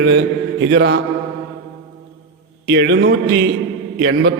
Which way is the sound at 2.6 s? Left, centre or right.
Right.